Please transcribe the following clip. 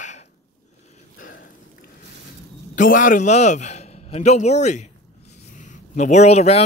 Go out and love and don't worry. The world around